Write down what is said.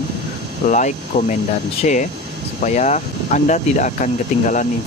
like, komen dan share supaya anda tidak akan ketinggalan.